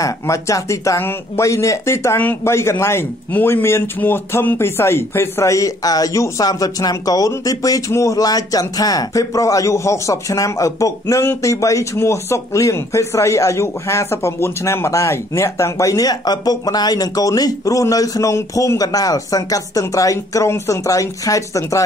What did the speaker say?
ម្ចាស់ទីតាំង3នាក់ទីតាំង3កន្លែងមួយមានឈ្មោះធឹមពិសីភេទស្រីអាយុ30ឆ្នាំកូនទី2ឈ្មោះឡាចន្ទថាភេទប្រុសអាយុ60ឆ្នាំឪពុកនិងទី3ឈ្មោះសុកលៀងភេទស្រីអាយុ59ឆ្នាំម្ដាយអ្នកទាំង3នាក់ឪពុកម្ដាយនិងកូននេះរស់នៅក្នុងភូមិកណ្ដាលសង្កាត់ស្ទឹងត្រែងក្រុងស្ទឹងត្រែងខេត្តស្ទឹងត្រែង។